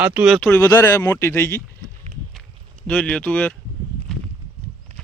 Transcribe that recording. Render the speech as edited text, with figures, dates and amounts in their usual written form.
આ તુવેર થોડી વધારે મોટી થઈ ગઈ, જોઈ લ્યો તુવેર.